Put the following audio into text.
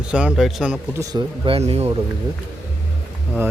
Nissan ரைட்ஸ்னா புதுசு, brand new இது.